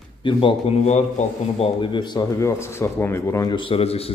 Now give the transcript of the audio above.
Bir balkonu var. Balkonu bağlayıb ev sahibi, açıq saxlamayıb. Oranı göstərəcək sizə.